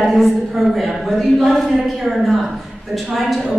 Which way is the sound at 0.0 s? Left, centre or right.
Centre.